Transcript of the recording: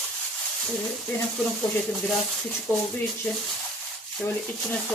Evet, benim fırın poşetim biraz küçük olduğu için şöyle içine.